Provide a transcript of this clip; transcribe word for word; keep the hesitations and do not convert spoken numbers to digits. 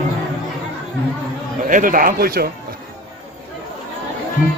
애들 다 안고 있죠.